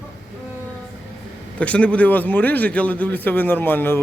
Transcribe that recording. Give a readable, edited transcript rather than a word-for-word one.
Так що не буде вас мурижити, але дивлюся, ви нормально.